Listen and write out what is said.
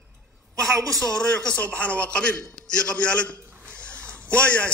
Waxa ugu soo horreeya oo ka soo baxana waa qabiil iyo qabyaalad. Waayahay.